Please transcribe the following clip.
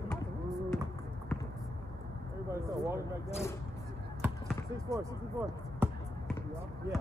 Everybody start walking back down. 6-4, 64. Yeah.